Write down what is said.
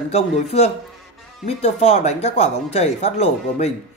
Tấn công đối phương. Mr. Four đánh các quả bóng chày phát lổ của mình.